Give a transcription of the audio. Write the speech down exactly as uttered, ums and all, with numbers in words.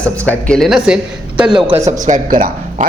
Subscribe केले नसेल तर लवकर सबस्क्राईब करा.